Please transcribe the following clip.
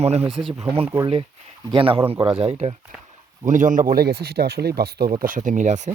মনে হয়েছে যে ভ্রমণ করলে জ্ঞান আহরণ করা যায়, এটা গুণীজনরা বলে গেছে, সেটা আসলেই বাস্তবতার সাথে মিল আছে।